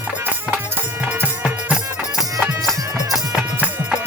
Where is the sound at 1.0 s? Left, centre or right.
Centre.